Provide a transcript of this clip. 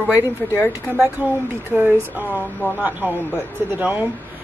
We're waiting for Derek to come back home because, well, not home, but to the dome.